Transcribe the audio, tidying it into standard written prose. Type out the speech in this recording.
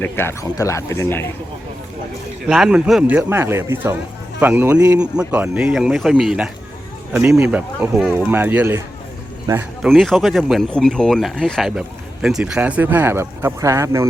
รยากาศของตลาดเป็นยังไง ร้านมันเพิ่มเยอะมากเลยอะพี่สองฝั่งนู้นนี่เมื่อก่อนนี่ยังไม่ค่อยมีนะ ตอนนี้มีแบบโอ้โหมาเยอะเลย นะ ตรงนี้เขาก็จะเหมือนคุมโทนอ่ะให้ขายแบบเป็นสินค้าเสื้อผ้าแบบครับแนว